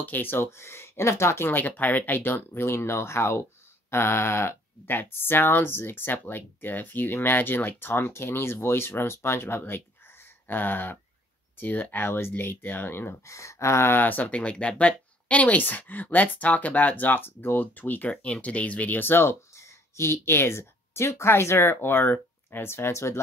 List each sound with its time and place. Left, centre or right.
0.0 s speech: left
0.5 s speech: left
1.8 s speech: left
13.2 s speech: left
19.5 s speech: left